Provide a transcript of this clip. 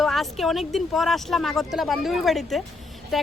তো আজকে অনেকদিন পর আসলাম আগরতলা বান্ধবীর বাড়িতে। তো।